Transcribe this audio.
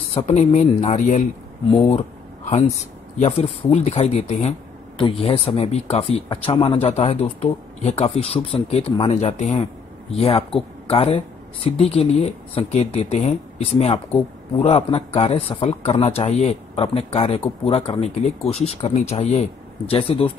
सपने में नारियल, मोर, हंस या फिर फूल दिखाई देते हैं तो यह समय भी काफी अच्छा माना जाता है। दोस्तों, यह काफी शुभ संकेत माने जाते हैं। यह आपको कार्य सिद्धि के लिए संकेत देते हैं। इसमें आपको पूरा अपना कार्य सफल करना चाहिए और अपने कार्य को पूरा करने के लिए कोशिश करनी चाहिए। जैसे दोस्तों।